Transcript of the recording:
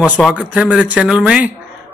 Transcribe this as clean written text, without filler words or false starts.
स्वागत है मेरे चैनल में।